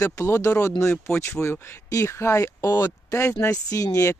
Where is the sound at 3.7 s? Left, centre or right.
Left.